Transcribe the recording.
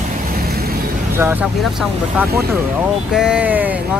Giờ sau khi lắp xong bật pha cốt thử, ok, ngon.